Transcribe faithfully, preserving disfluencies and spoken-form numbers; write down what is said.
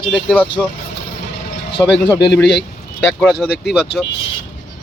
দেখতে পাচ্ছ সব এগুলো সব ডেলিভারি প্যাক করা আছে, দেখতেই পাচ্ছ।